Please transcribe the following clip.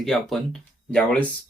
की आपण ज्यावेळेस.